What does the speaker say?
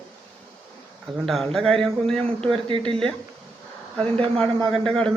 അതുകൊണ്ട് ആളുടെ കാര്യങ്ങൾക്കൊന്നും ഞാൻ മുട്ടുവരുത്തിയിട്ടില്ല. അതിന്റെ മകന്റെ കടമ.